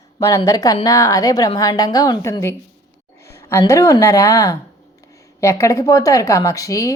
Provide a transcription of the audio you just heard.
మనందరికన్నా అదే బ్రహ్మాండంగా ఉంటుంది. అందరూ ఉన్నారా? ఎక్కడికి పోతారు కామాక్షి?